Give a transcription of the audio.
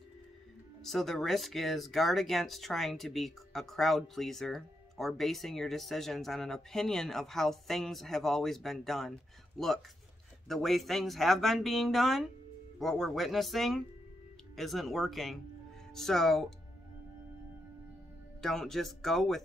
So the risk is guard against trying to be a crowd pleaser or basing your decisions on an opinion of how things have always been done. Look, the way things have been being done, what we're witnessing isn't working. So don't just go with